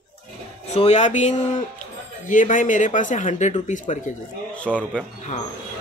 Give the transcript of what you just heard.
Soybean ये भाई मेरे पास है 100 रुपीज़ पर केजी। 100 रुपये। हाँ।